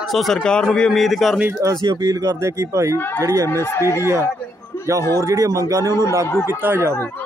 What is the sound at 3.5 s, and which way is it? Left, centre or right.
Speech, left.